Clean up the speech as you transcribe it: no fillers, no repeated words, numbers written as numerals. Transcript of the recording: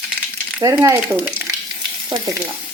பெருங்காயத்தூள் போட்டுக்கலாம்.